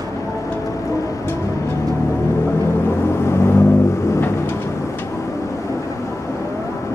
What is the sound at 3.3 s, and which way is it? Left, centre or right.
Vehicle, left.